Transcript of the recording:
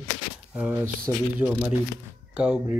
सभी जो हमारी काउ ब्रीड।